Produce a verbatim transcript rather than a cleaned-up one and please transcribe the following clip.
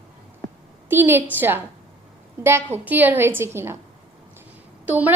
তিনের চার। দেখো ক্লিয়ার হয়েছে কিনা তোমরা।